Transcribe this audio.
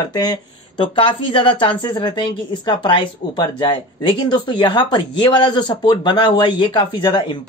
करते हैं तो काफी ज्यादा चांसेस रहते हैं कि इसका प्राइस ऊपर जाए। लेकिन दोस्तों यहाँ पर ये वाला जो सपोर्ट बना हुआ है ये काफी ज्यादा।